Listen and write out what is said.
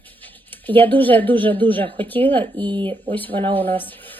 Я дуже-дуже-дуже хотіла, і ось вона у нас.